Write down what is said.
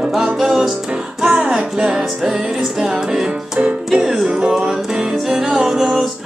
About those high-class ladies down in New Orleans and all those.